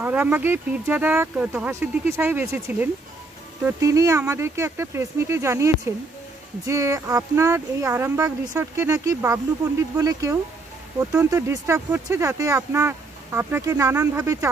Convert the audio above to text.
আরামবাগে পীরজাদা তোহা সিদ্দিকী সাহেব এসেছিলেন, তো তিনি আমাদেরকে একটা প্রেস মিটে জানিয়েছেন যে আপনার এই আরামবাগ রিসর্টকে নাকি বাবলু পণ্ডিত বলে কেউ অত্যন্ত ডিস্টার্ব করছে, যাতে আপনাকে নানানভাবে।